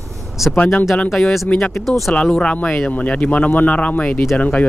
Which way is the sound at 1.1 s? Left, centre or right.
Centre.